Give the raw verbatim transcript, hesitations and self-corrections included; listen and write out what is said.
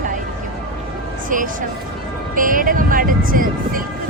ആയിരിക്കും. ശേഷം പേടകം അടച്ച് സിൽക്ക്.